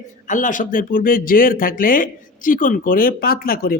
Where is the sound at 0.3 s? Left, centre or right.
Left.